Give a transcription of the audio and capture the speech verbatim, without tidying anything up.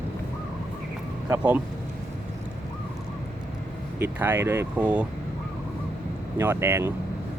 ครับผม ปิดท้ายด้วยโพ ยอดแดง